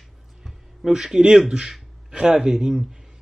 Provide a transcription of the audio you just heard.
Meus queridos Haverim.